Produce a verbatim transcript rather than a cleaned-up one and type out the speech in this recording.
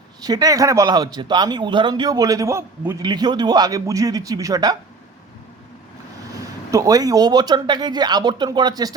সেটাই এখানে বলা হচ্ছে। তো আমি উদাহরণ দিয়েও বলে দিব, লিখেও দিব, আগে বুঝিয়ে দিচ্ছি বিষয়টা। তো ওই ও বচনটাকে যে আবর্তন করার চেষ্টা।